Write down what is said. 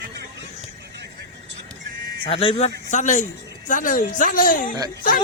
ซัดเลยพี่วัดซัดเลยซัดเลยซัดเลยซัด